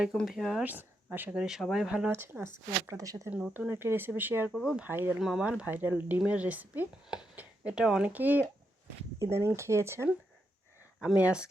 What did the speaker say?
আলাইকুম ভিউয়ার্স, আশা করি সবাই ভালো আছেন। আজকে আপনাদের সাথে নতুন একটি রেসিপি শেয়ার করব, ভাইরাল মামার ভাইরাল ডিমের রেসিপি। এটা অনেকেই ইদানিং খেয়েছেন। আমি আজকে